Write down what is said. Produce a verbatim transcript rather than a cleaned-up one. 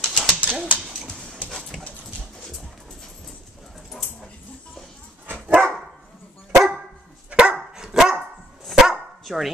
Go. Shorty.